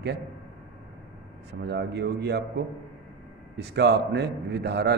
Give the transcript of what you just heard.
ठीक है, समझ आ गई होगी आपको। इसका आपने विधारा